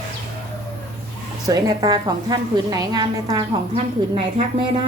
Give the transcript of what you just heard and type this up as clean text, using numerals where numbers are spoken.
สวยในตาของท่านผืนไหนงามในตาของท่านผืนไหนทักแม่ได้